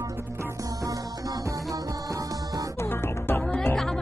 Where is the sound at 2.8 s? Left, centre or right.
Left.